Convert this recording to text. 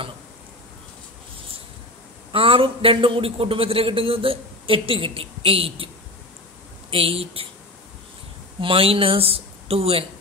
ആറും രണ്ടും കൂടി കൂട്ടുമ്പോൾ എത്ര കിട്ടുന്നത്? 8 കിട്ടി. 8 8 minus 2n.